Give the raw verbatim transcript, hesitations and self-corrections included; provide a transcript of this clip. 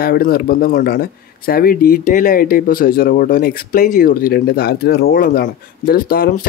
സാവിയുടെ നിർബന്ധം കൊണ്ടാണ്. Xavi detail ആയിട്ട് ഇപ്പോൾ സെർജിയോ റോബർട്ടോനെ എക്സ്പ്ലെയിൻ ചെയ്ത് കൊടുത്തിട്ടുണ്ട് താരത്തിന്റെ റോൾ എന്താണ്. എന്തായാലും താരം.